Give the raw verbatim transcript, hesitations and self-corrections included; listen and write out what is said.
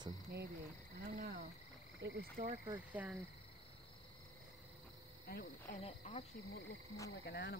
Maybe. I don't know. It was darker than, and it, and it actually looked more like an animal.